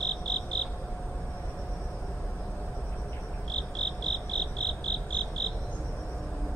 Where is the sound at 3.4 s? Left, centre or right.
Centre.